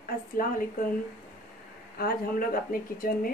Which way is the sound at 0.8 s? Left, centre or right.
Left.